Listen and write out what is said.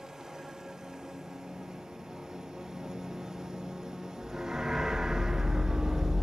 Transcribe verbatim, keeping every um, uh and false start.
(no speech)